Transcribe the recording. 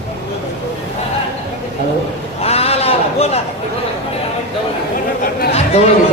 Hello. जवळ घे.